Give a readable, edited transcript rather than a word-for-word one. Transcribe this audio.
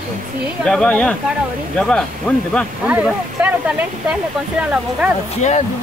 Sí, ya va, ya. Ya va. ¿Dónde va? ¿Dónde va? Pero también que ustedes me consigan al abogado.